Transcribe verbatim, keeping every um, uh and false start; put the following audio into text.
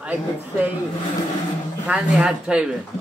I could say Tani HaTorah.